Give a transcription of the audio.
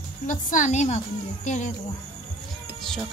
Lotsa ne ma kun ye tere ko.